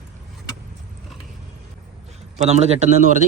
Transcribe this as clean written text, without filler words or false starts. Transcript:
അപ്പോൾ നമ്മൾ കെട്ടുന്നതെന്ന് പറഞ്ഞാൽ